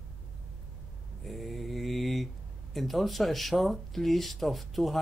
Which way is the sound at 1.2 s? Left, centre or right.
Centre.